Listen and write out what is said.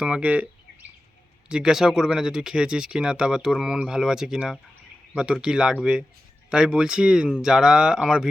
তোমাকে জিজ্ঞাসাও করবে না যে তুই খেয়েছিস কি না, তা বা তোর মন ভালো আছে কি না, বা তোর কী লাগবে। তাই বলছি, যারা আমার।